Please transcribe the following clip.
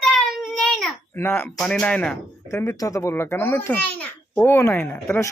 নেই না। না, পানি নাই না। তাহলে মিথ্যা কথা বললা কেন? মিথ্যা ও নাই না। তাহলে।